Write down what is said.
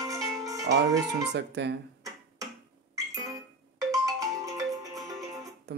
और भी सुन सकते हैं। तो।